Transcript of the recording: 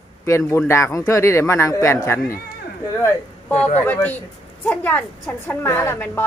เป็นบุญดาของเธอที่ได้มานั่งแป้นฉันนี่ ช่วยด้วย บอปกติฉันยันฉันมาแหละแมันบอ